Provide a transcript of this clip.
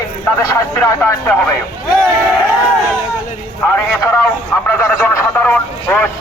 তাদের শাস্তির আওতায় আনতে হবে। আর এছাড়াও আমরা যারা জনসাধারণ ও